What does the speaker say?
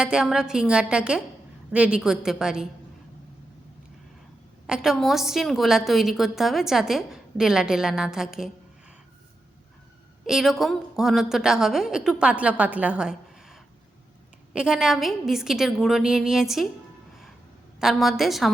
যাতে আমরা ফিঙ্গারটাকে রেডি করতে পারি। একটা মসৃণ গোলা তৈরি করতে হবে যাতে ডেলা ডেলা না থাকে। এইরকম ঘনত্বটা হবে, একটু পাতলা পাতলা হয়। এখানে আমি বিস্কিটের গুঁড়ো নিয়ে নিয়েছি, তার মধ্যে।